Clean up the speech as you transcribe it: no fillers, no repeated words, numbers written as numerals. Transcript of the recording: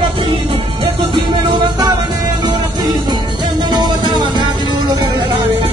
E così me lo vardavano e allora pisu, e me lo vardavano di lu.